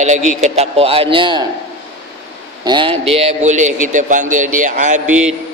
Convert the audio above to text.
Lagi ketakwaannya. Dia boleh kita panggil dia abid.